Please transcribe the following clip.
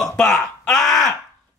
Bah! Ah!